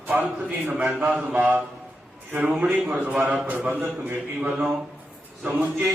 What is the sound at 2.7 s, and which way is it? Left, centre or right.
A man's voice, right.